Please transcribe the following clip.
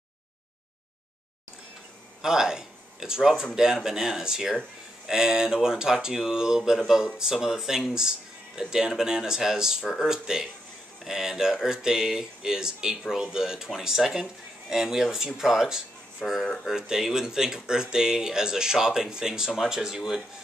Hi, it's Rob from Danna Bananas here, and I want to talk to you a little bit about some of the things that Danna Bananas has for Earth Day. And Earth Day is April the 22nd, and we have a few products for Earth Day. You wouldn't think of Earth Day as a shopping thing so much as you would